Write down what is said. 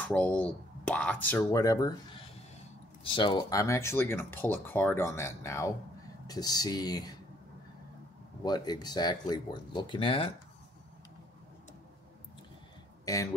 Troll bots or whatever. So I'm actually going to pull a card on that now to see what exactly we're looking at. And